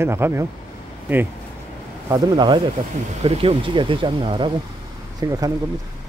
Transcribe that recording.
나가면, 예, 다듬어 나가야 될 것 같습니다. 그렇게 움직여야 되지 않나라고 생각하는 겁니다.